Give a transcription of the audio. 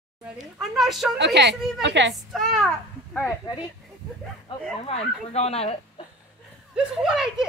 Ready? I'm not showing Okay, okay. Stop. All right, ready? Oh, never mind. We're going at it. This is what I did.